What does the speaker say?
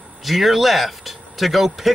Junior left to go pick